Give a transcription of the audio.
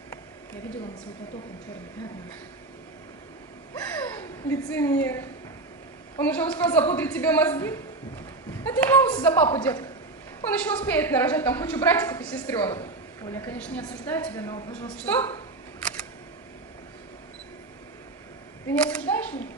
Я видела на свой платок, там черные пятна. Лицемер. Он уже успел запудрить тебе мозги? А ты не волнуйся за папу, детка. Он еще успеет нарожать там кучу братиков и сестренок. Оля, я, конечно, не осуждаю тебя, но, пожалуйста... Что? Ты не осуждаешь меня?